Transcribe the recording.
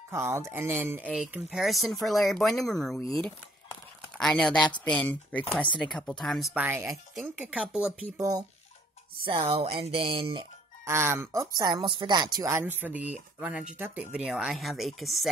Called. And then a comparison for LarryBoy and the Wimmerweed. I know that's been requested a couple times by, I think, a couple of people. So, and then, oops, I almost forgot two items for the 100th update video. I have a cassette.